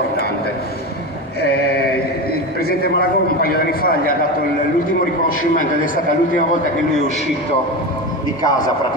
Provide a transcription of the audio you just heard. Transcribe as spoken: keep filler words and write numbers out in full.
Importante. Eh, il presidente Malagò un paio di anni fa gli ha dato l'ultimo riconoscimento ed è stata l'ultima volta che lui è uscito di casa praticamente.